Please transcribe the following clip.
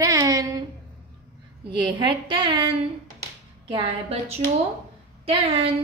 10। ये है 10। क्या है बच्चों? 10।